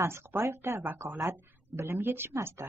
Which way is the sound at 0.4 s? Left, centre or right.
Right.